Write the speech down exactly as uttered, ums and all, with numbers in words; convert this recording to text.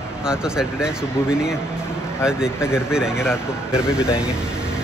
आज तो सैटरडे है, सुबह भी नहीं है, आज देखते हैं घर पे ही रहेंगे, रात को घर पे बिताएंगे।